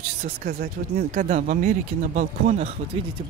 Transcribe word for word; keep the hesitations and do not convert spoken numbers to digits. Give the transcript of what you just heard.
Хочется сказать, вот когда в Америке на балконах, вот видите,